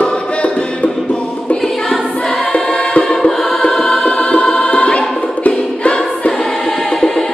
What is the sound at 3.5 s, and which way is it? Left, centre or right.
Choir, centre.